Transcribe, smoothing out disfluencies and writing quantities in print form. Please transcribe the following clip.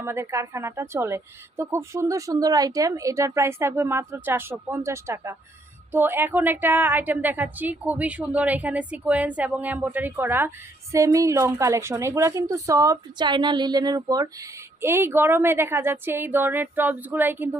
আমাদের কারখানাটা চলে। তো খুব সুন্দর সুন্দর আইটেম, এটার প্রাইস থাকবে মাত্র 450 টাকা। তো এখন একটা আইটেম দেখাচ্ছি, খুবই সুন্দর, এখানে সিকোয়েন্স এবং এমব্রয়ডারি করা semi long collection. এগুলো কিন্তু সফট চায়না লিলেনের উপর। এই গরমে দেখা যাচ্ছে এই ধরনের টপসগুলাই কিন্তু।